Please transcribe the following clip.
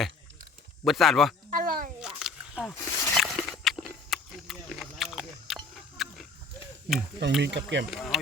เบิดสาดบ่ อร่อยอ่ะ ต้องมีกับแกล้ม